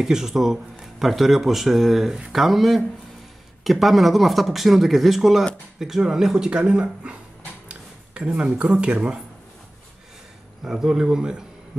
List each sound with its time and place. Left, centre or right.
0.0 s speech: centre
10.6 s speech: centre